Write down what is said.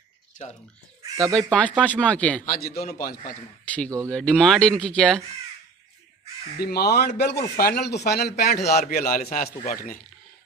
चारों। तब भाई 5-5 माह के हैं? हाँ जी, दोनों 5-5 माह। ठीक हो गया। डिमांड इनकी क्या है? डिमांड बिल्कुल फाइनल तो फाइनल 65,000 रुपया ला ले, ਇਸ ਤੋਂ ਘੱਟ ਨਹੀਂ।